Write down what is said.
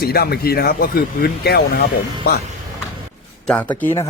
สีดำอีกทีนะครับ ก็คือพื้นแก้วนะครับผมป่ะ จากตะกี้นะครับ